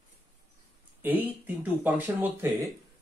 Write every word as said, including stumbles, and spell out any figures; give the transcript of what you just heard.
এই তিনটি উপাংশের মধ্যে।